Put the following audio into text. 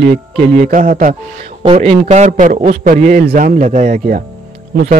के लिए कहा था और इनकार पर उस पर यह इल्ज़ाम लगाया गया। मूसा।